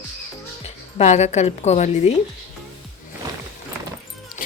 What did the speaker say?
బాగా కలుపుకోవాలి ఇది.